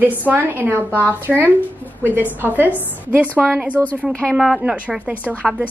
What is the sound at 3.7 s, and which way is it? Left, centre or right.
Speech, left.